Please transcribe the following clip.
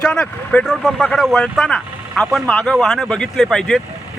अचानक पेट्रोल पंपाकडे वळताना आपण मागं वाहनं बघितले पाहिजेत.